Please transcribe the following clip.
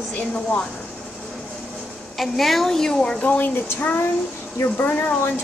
In the water. And now you are going to turn your burner on.